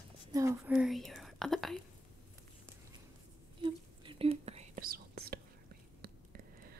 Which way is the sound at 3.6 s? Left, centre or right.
Centre.